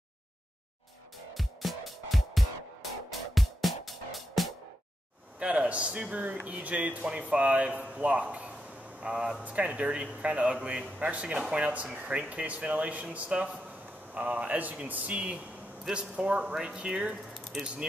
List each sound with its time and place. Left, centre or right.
1.3 s music: centre
5.4 s a man's voice: right
17.5 s speech: centre